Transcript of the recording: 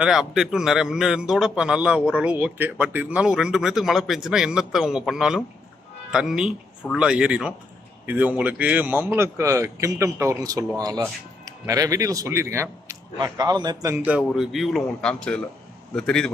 நிறைய அப்டேட்டும் நிறைய முன்ன இருந்தோட இப்போ நல்லா ஓரளவு ஓகே. பட் இருந்தாலும் ஒரு 2 மணி நேரத்துக்கு மழை பெஞ்சுன்னா என்னத்தை அவங்க பண்ணாலும் தண்ணி ஃபுல்லாக ஏறிடும். இது உங்களுக்கு மம்லக்க கிங்டம் டவர்னு சொல்லுவாங்கல்ல, நிறைய வீடியோவில் சொல்லியிருக்கேன். நான் கால நேரத்தில் இந்த ஒரு வியூவில் உங்களுக்கு காமிச்சதில்லை. இந்த தெரியுது.